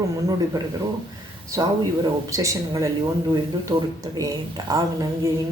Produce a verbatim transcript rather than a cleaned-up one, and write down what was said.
ಮುನ್ನುಡಿ ಬರೆದರು, ಸಾವು ಇವರ ಒಬ್ಸೆಷನ್ಗಳಲ್ಲಿ ಒಂದು ಎಂದು ತೋರುತ್ತದೆ ಅಂತ. ಆಗ ನನಗೆ.